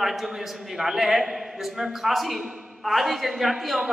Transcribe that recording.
राज्यों में जैसे मेघालय है, जिसमें खासी आदि जनजातियों का।